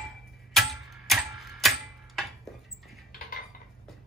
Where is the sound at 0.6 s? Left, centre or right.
Centre.